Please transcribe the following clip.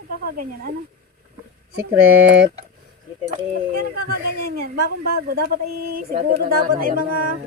Nagkakaganyan, ano? Secret. Kaya nagkakaganyan yan. Bagong bago. Dapat ay, siguro dapat ay mga.